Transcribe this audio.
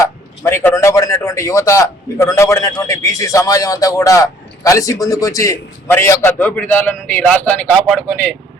మరి ఇక్కడ ఉండబడినటువంటి యువత, ఇక్కడ ఉండబడినటువంటి బీసీ సమాజం అంతా కూడా కలిసి ముందుకొచ్చి మరి ఈ యొక్క దోపిడీదారుల నుండి ఈ రాష్ట్రాన్ని కాపాడుకొని.